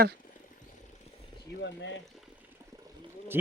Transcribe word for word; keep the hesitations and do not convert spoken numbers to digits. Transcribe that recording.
જીવન.